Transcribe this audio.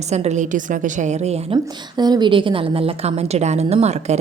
And റിലേറ്റീവ്സിനൊക്കെ share ചെയ്യാനും അതുപോലെ വീഡിയോയ്ക്ക് നല്ല നല്ല കമൻറ്റ് ഇടാനൊന്നും മറക്കരുത്.